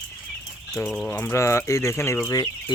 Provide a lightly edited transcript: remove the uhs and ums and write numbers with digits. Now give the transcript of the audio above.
তো আমরা এই দেখেন এইভাবে।